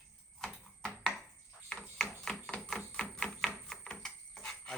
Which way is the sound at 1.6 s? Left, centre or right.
Centre.